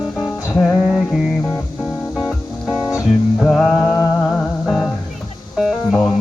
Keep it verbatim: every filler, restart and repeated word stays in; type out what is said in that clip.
책임진다네. 먼.